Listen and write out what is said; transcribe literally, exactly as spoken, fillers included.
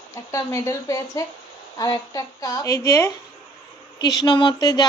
একটা মেডেল পেয়েছে আর একটা কাপ। এই যে কৃষ্ণমতে যা।